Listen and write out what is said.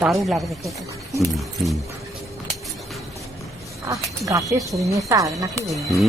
দারুণ লাগবে খেতে। আহ, গাছের সজনে শাক নাকি?